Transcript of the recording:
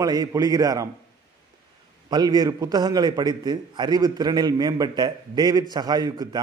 மழையை பொழிகிறாராம். பல்வேறு புத்தகங்களை படித்து அறிவு திறனில் மேம்பட்ட டேவிட் சகாயுக்கு.